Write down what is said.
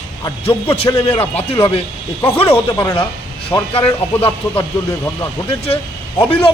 আর যোগ্য ছেলেমেয়েরা বাতিল হবে, এ কখনো হতে পারে না। সরকারের অপদার্থতার জন্য এ ঘটনা ঘটেছে। অবিলম্বে।